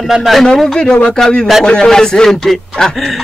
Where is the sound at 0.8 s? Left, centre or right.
Left.